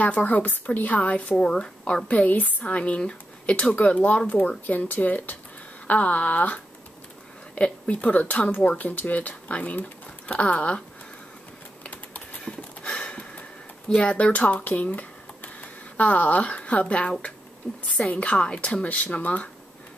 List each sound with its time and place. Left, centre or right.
0.0 s a woman's voice: left
1.4 s a woman's voice: centre
11.8 s typing: left
12.4 s a sound: left
13.8 s speech: left